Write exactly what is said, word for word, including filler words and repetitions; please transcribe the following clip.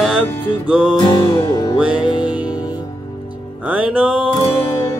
Have to go away. I know.